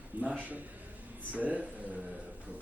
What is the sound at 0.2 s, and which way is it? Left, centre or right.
Speech, right.